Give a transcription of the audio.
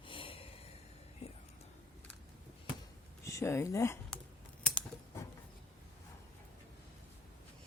Şöyle.